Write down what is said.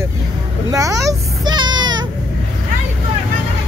Nossa!